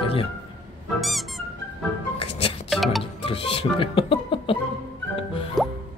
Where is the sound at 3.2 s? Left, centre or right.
Left.